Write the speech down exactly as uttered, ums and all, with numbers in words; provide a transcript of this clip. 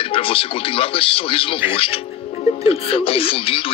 Para você continuar com esse sorriso no rosto. Confundindo.